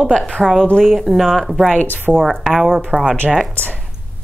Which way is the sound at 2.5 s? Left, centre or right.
Right.